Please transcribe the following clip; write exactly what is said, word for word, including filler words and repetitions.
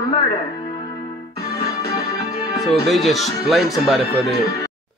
Murder. So they just blame somebody for that.